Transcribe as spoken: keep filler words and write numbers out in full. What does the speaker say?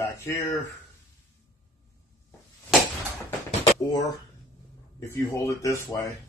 Back here, or if you hold it this way.